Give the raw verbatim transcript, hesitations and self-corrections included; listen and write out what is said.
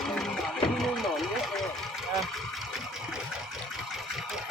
ที่นู่นหนอนเยอะเลย